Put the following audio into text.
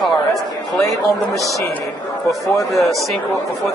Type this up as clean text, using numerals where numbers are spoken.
Cards played on the machine before the synchro, before.